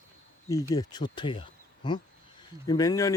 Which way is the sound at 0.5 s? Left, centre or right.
Centre.